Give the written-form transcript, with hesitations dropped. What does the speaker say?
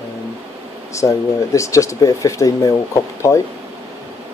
So this is just a bit of 15mm copper pipe.